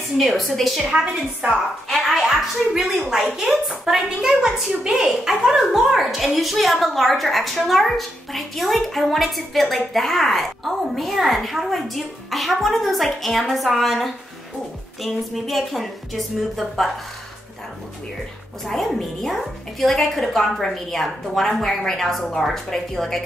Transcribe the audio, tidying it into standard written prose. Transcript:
It's new, so they should have it in stock. And I actually really like it, but I think I went too big. I got a large, and usually I'm a large or extra large, but I feel like I want it to fit like that. Oh man, how do I do? I have one of those like Amazon things. Maybe I can just move the butt. But that'll look weird. Was I a medium? I feel like I could have gone for a medium. The one I'm wearing right now is a large, but I feel like I